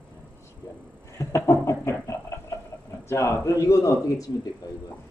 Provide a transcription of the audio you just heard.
신기합니다. 자, 그럼 이거는 어떻게 치면 될까요? 이거는?